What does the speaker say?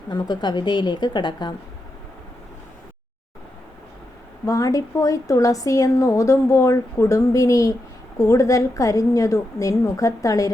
നമുക്ക് കവിതയിലേക്ക് കടക്കാം. വാടിപ്പോയി തുളസിയെന്നോതുമ്പോൾ കുടുംബിനി കൂടുതൽ കരിഞ്ഞതു നിൻമുഖത്തളിര.